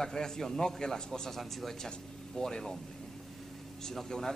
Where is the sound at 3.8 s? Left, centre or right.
Centre.